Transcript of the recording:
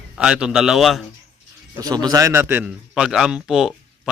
Ah, itong dalawa. So basahin natin. Pag-ampo.